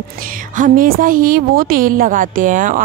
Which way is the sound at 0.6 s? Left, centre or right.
Right.